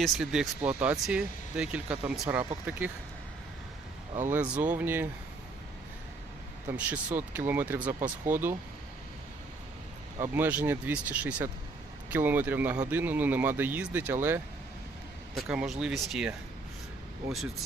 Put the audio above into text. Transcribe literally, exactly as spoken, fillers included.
Є сліди експлуатації, декілька там царапок таких, але зовні там шістсот кілометрів запас ходу, обмеження двісті шістдесят кілометрів на годину, ну, нема де їздить, але така можливість є. Ось.